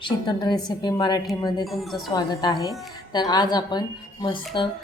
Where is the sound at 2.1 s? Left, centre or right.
Centre.